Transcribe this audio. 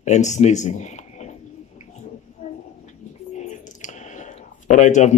And sneezing. All right, I've